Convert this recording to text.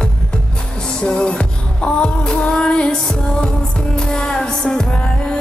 So all horny souls can have some privacy.